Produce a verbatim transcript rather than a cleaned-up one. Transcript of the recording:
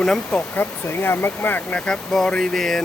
น้ำตกครับสวยงามมาก ๆ นะครับ บริเวณ